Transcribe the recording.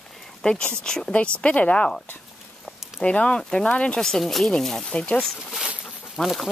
They just chew, they spit it out. They're not interested in eating it. They just want to clean.